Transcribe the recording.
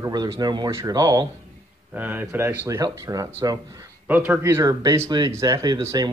Where there's no moisture at all, if it actually helps or not. So both turkeys are basically exactly the same.